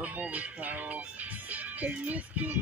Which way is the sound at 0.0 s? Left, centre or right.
Right.